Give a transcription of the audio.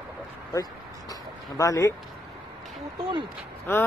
Ay, nabali. Putol. Ah.